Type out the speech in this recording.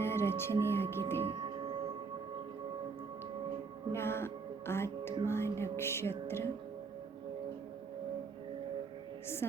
ರಚನೆಯಾಗಿದೆ. ನಾ ಆತ್ಮ ನಕ್ಷತ್ರ.